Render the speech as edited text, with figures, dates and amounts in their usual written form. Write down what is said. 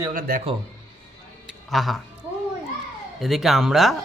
ওকে দেখো, আহা, এদিকে আমরা।